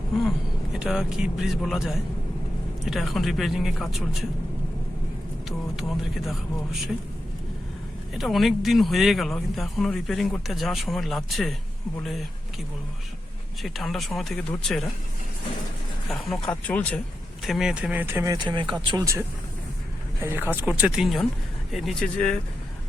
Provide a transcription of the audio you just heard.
এটা কি ব্রিজ বলা যায়, এটা এখন রিপেয়ারিংয়ে কাজ চলছে, তো তোমাদেরকে দেখাবো অবশ্যই। এটা অনেক দিন হয়ে গেল, কিন্তু এখনও রিপেয়ারিং করতে যা সময় লাগছে বলে কি বলবো আর। সেই ঠান্ডার সময় থেকে ধরছে এরা, এখনও কাজ চলছে, থেমে থেমে থেমে থেমে কাজ চলছে। এই যে কাজ করছে তিনজন, এই নিচে যে।